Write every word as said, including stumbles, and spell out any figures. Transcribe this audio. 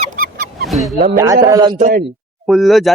ಜಾತ್ರೆಲಂತೂ full.